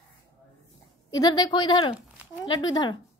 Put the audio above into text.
इधर देखो, इधर लड्डू, इधर।